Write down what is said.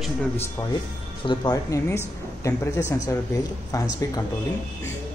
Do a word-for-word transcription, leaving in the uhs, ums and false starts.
To this project. So the project name is Temperature Sensor Based Fan Speed Controlling.